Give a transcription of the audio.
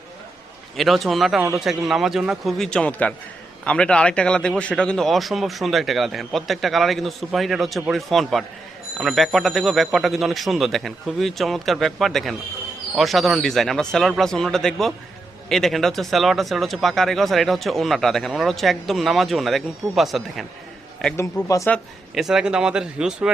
এটা হচ্ছে ওড়নাটা, ওড়নাটা হচ্ছে একদম নামাজি ওড়না, খুবই চমৎকার। আমরা এটা আরেকটা কালার দেখবো, সেটাও কিন্তু অসম্ভব সুন্দর একটা কালার। দেখেন প্রত্যেকটা কালারে কিন্তু সুপারহিট। এটা হচ্ছে বডির ফ্রন্ট পার্ট। আমরা ব্যাক পার্টটা দেখবো, ব্যাক পার্টটা কিন্তু অনেক সুন্দর। দেখেন খুবই চমৎকার ব্যাক পার্ট, দেখেন অসাধারণ ডিজাইন। আমরা সালোয়ার প্লাস ওড়নাটা দেখবো। এই দেখেন এটা হচ্ছে সালোয়ারটা, সালোয়ার হচ্ছে পাকা আড়াই গজ। আর এটা হচ্ছে ওড়নাটা, দেখেন ওড়নাটা হচ্ছে একদম নামাজি ওড়না, একদম পুরো পাঁচ হাত, দেখেন একদম পুরো পাঁচ হাত। এছাড়া কিন্তু আমাদের হিউজ।